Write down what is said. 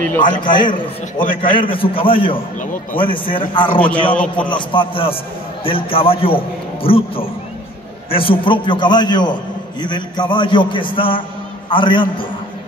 Al caer o decaer de su caballo, puede ser arrollado por las patas del caballo bruto, de su propio caballo y del caballo que está arreando.